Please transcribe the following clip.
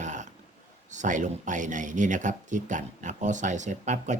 ใส่ลงไปในนี่นะครับที่กันนะพอใส่เสร็จปั๊บก็